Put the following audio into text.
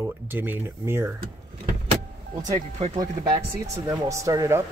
Dimming mirror. We'll take a quick look at the back seats and then we'll start it up.